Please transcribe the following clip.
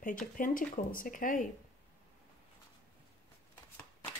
Page of Pentacles, okay.